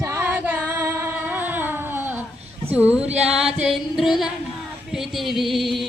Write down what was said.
సూర్య చంద్రుల పితివి.